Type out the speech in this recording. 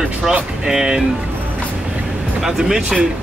Truck, and not to mention,